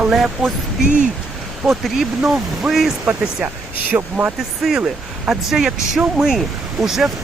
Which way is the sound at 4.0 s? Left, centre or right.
Right.